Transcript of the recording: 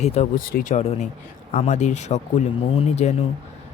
তব শ্রীচরণে, আমাদের সকল মন যেন।